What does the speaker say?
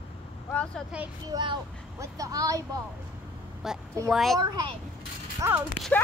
Or else I'll take you out with the eyeball. What? To your forehead. Oh,